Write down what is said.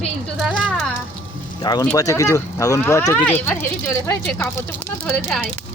পিন্টু দাদা, আগুন পাচ্ছে কিছু, আগুন পাচ্ছে কিছু। এবার হেভি জোরে হয়েছে, কাপড় চোপড় না ধরে যায়।